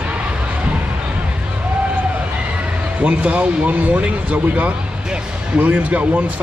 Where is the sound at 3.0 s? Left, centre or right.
Right.